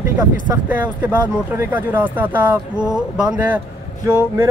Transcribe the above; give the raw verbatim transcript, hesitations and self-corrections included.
काफ़ी सख्त है। उसके बाद मोटरवे का जो रास्ता था वो बंद है। जो मेरे।